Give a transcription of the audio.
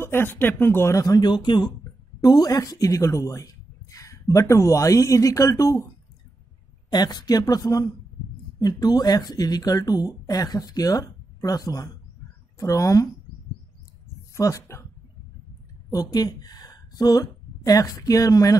اس step نوں غور نال سمجھو کہ 2x is equal to y, but y is equal to x square plus 1 and 2x is equal to x square plus 1 from first. Okay, so x square minus.